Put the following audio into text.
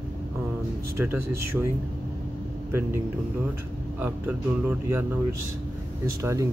On status is showing pending download. After download, yeah, now it's installing.